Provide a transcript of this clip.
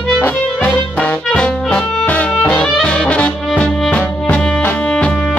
(no speech)